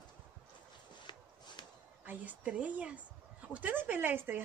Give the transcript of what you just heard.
Hay estrellas. ¿Ustedes ven las estrellas?